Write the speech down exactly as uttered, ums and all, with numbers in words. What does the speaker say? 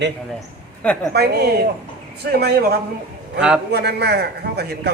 นั่นแหละ ใบนี้ซื้อไหมบอกครับ ครับ วันนั้นมาเขาก็เห็นเก้า